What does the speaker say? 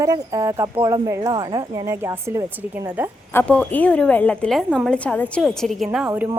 1.5 കപ്പോളം വെള്ളമാണ് ഞാൻ ഗ്യാസിൽ വെച്ചിരിക്കുന്നത്. അപ്പോൾ ഈ ഒരു വെള്ളത്തിൽ നമ്മൾ ചതച്ച് വെച്ചിരിക്കുന്ന ഒരു